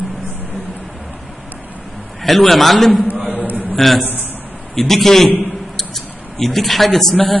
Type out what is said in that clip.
حلو يا معلم. ها، يديك إيه؟ يديك حاجة اسمها.